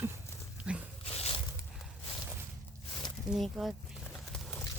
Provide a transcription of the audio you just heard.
อันนี้ก็